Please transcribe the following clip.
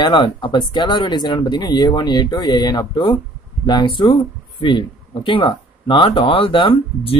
Scalar. அப்போ scalar values என்னன்னு பார்த்தீங்கன்னா a1, a2, an up to belongs to field. ஓகேங்களா? Not all them.